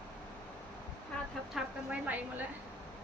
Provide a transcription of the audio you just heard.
ผ้าทับๆกันไว้ไหลหมดแล้ว